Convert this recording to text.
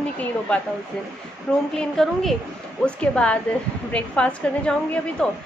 नहीं क्लीन हो पाता उस दिन। रूम क्लीन करूँगी, उसके बाद ब्रेकफास्ट करने जाऊँगी अभी तो।